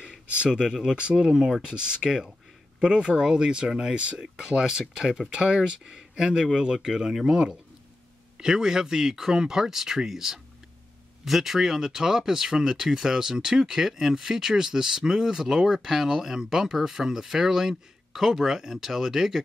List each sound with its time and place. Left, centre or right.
0.4 s speech: centre